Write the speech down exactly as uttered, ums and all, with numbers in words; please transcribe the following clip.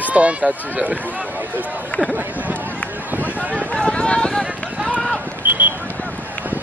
Staan touchies ou.